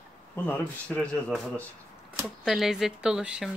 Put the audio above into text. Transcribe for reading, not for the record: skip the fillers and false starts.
Bunları pişireceğiz arkadaşlar. Çok da lezzetli olur şimdi.